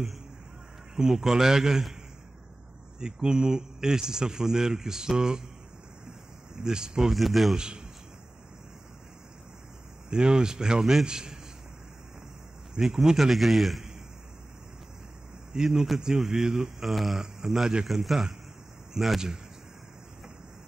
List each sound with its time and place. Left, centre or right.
0.9 s a man's voice: centre
3.0 s a man's voice: centre
6.5 s a man's voice: centre
7.2 s a man's voice: centre
7.5 s a man's voice: right
10.0 s a man's voice: right
12.8 s a man's voice: centre
15.5 s a man's voice: centre
16.8 s a man's voice: centre